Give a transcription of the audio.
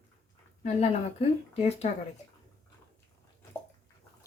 நல்லா நமக்கு டேஸ்ட்டாக கிடைக்கும்.